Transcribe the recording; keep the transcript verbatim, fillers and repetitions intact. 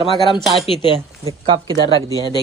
गर्मा गर्म चाय पीते हैं। देख, कप किधर रख दिए हैं, देख।